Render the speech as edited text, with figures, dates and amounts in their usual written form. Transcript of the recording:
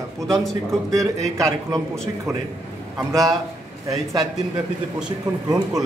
প্রধান শিক্ষকদের এই কারিকুলাম প্রশিক্ষণে আমরা এই 4 দিন ব্যাপী যে প্রশিক্ষণ গ্রহণ করলাম।